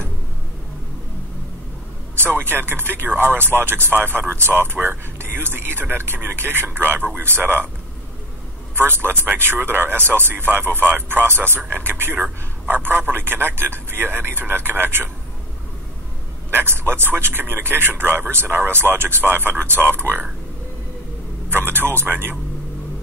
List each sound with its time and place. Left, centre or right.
2.1 s speech: right
8.7 s speech: right
16.4 s speech: right
21.5 s speech: right